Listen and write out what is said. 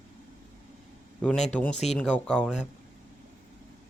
อยู่ในถุงซีลเก่าๆเลยครับ